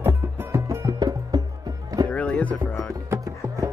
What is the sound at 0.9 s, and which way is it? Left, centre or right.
Music, right.